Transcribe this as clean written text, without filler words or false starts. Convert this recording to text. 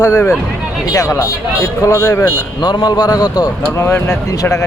কোথায় যাবেন? ইটাখোলা। ইটখোলা যাবেন। নর্মাল ভাড়া কত? নর্মাল এমনি 300 টাকা।